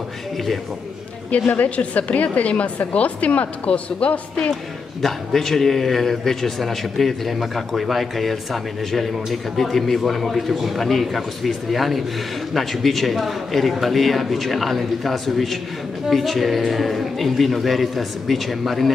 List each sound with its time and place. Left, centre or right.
1.3 s a woman's voice: left
5.0 s a man's voice: centre